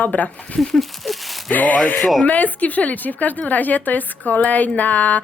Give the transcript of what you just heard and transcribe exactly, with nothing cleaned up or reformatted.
Dobra. No ale co? Męski przelicznik. W każdym razie to jest kolejna.